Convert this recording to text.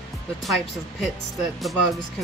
The types of pits that the bugs can